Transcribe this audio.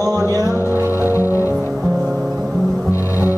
On, yeah?